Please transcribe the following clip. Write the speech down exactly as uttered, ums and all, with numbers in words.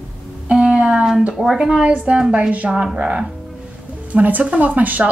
And organize them by genre. When I took them off my shelf,